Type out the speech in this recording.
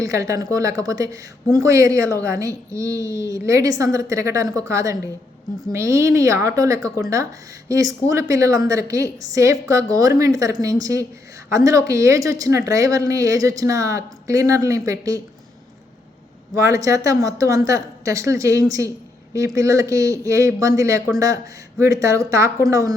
వెళ్ళటానికో లేకపోతే ఇంకో ఏరియాలో కానీ ఈ లేడీస్ అందరూ తిరగటానికో కాదండి. మెయిన్ ఈ ఆటోలు ఎక్కకుండా ఈ స్కూల్ పిల్లలందరికీ సేఫ్గా గవర్నమెంట్ తరపు నుంచి అందులో ఒక ఏజ్ వచ్చిన డ్రైవర్ని, ఏజ్ వచ్చిన క్లీనర్ని పెట్టి వాళ్ళ చేత మొత్తం అంతా టెస్టులు చేయించి ఈ పిల్లలకి ఏ ఇబ్బంది లేకుండా వీడు తాగకుండా ఉన్న.